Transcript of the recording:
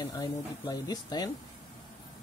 I multiply this 10.